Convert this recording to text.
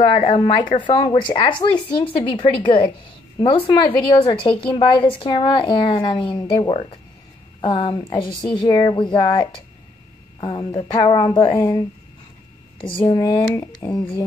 Got a microphone, which actually seems to be pretty good. Most of my videos are taken by this camera, and I mean, they work. As you see here, we got the power on button, the zoom in and zoom.